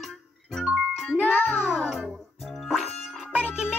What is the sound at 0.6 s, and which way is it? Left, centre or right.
Music, centre.